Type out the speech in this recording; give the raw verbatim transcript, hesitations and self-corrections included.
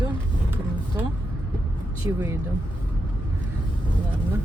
Круто. Чи вийду? Ладно.